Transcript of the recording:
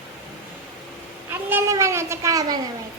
आपल्याला बनवायचं, काळा बनवायचा.